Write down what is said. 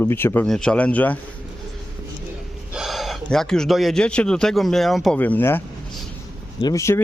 Lubicie pewnie challenge. Jak już dojedziecie do tego, ja wam powiem, nie? Żebyście